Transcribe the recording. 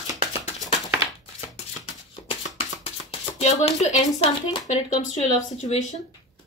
You're going to end something when it comes to your love situation.